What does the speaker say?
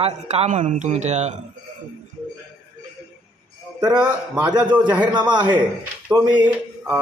का म्हणून तुम्ही त्या? तर माझा जो जाहीरनामा आहे तो मी.